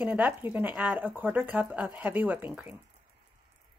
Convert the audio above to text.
It up, you're going to add a 1/4 cup of heavy whipping cream.